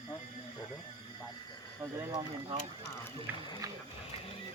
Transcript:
เราจะได้มองเห็นเขา ลงพื้นที่หลังจากที่